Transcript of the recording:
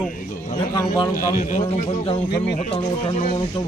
91, 92, 93, 94, 95, 96, 97, 98, 99, 14.